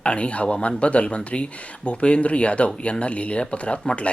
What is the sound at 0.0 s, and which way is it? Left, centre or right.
Speech, left.